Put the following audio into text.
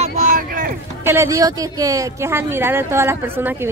Que les digo que es admirable a todas las personas que